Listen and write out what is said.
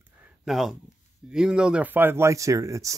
Now, even though there are 5 lights here, it's